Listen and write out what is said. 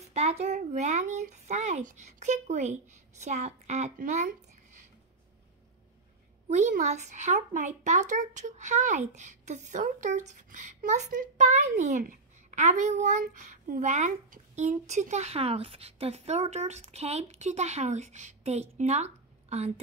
Father ran inside. "Quickly," shouted Edmund. "We must help my father to hide. The soldiers mustn't find him." Everyone ran into the house. The soldiers came to the house. They knocked on the